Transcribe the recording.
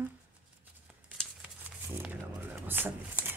Y lo volvemos a meter.